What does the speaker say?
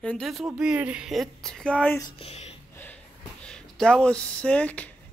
And this will be it, guys. That was sick.